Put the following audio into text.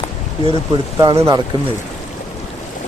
ഈ ഒരു പിടുത്താണ് നടക്കുന്നത്.